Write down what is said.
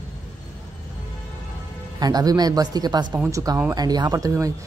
And अभी मैं बस्ती के पास पहुंच चुका हूं। एंड यहाँ पर तभी मैं।